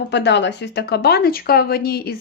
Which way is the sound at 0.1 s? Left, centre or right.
Left.